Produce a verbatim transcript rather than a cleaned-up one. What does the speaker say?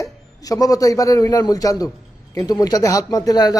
সম্ভবত এবারের উইনার মূলচান্দু, কিন্তু মূলচাঁদে হাত মারতে।